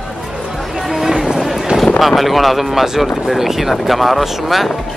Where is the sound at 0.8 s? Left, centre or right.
Centre.